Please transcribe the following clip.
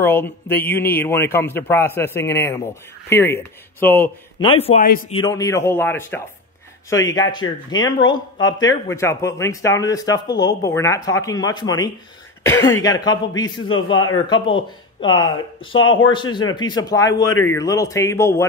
World that you need when it comes to processing an animal, period. So knife-wise, you don't need a whole lot of stuff. So you got your Gambrol up there, which I'll put links down to this stuff below, but we're not talking much money. You got a couple pieces of, or a couple sawhorses and a piece of plywood or your little table,